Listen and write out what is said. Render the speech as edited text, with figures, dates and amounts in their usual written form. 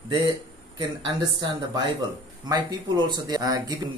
They can understand the Bible. My people also, they are giving.